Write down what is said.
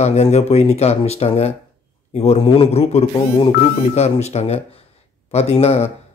அங்கங்கே போய் நிற்க ஆரம்பிச்சிட்டாங்க. இங்கே ஒரு 3 குரூப் இருக்கும், 3 குரூப் நிற்க ஆரம்பிச்சிட்டாங்க. பார்த்தீங்கன்னா.